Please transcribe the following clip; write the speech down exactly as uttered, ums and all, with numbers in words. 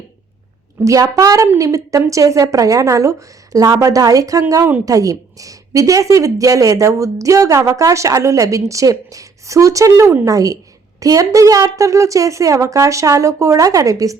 వ్యాపారం నిమిత్తం చేసే ప్రయాణాలు లాభదాయకంగా ఉంటాయి. విదేశీ విద్య లేదా ఉద్యోగ అవకాశాలు లభించే సూచనలు ఉన్నాయి. తీర్థయాత్రలు చేసే అవకాశాలు కూడా కనిపిస్తాయి.